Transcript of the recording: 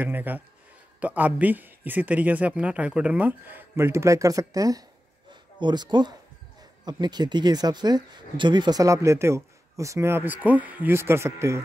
करने का। तो आप भी इसी तरीके से अपना ट्राइकोडर्मा मल्टीप्लाई कर सकते हैं और इसको अपनी खेती के हिसाब से जो भी फसल आप लेते हो उसमें आप इसको यूज़ कर सकते हो।